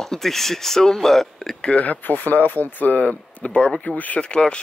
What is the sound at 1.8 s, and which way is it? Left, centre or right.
Speech, left.